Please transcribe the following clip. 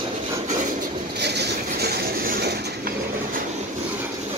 (no speech)